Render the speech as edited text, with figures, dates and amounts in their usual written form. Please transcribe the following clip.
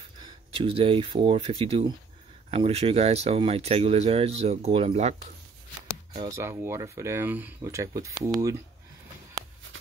Tuesday 4:52. I'm going to show you guys some of my Tegu lizards, gold and black. I also have water for them, which I put food.